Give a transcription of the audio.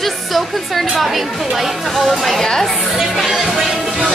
Just so concerned about being polite to all of my guests.